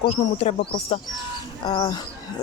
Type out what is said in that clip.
Кожному треба просто.